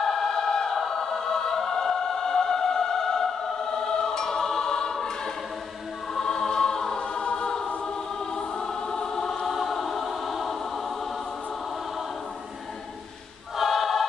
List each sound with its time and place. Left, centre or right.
0.0 s choir: centre
13.6 s choir: centre